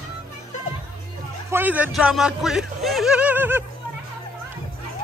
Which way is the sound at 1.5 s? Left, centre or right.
Centre.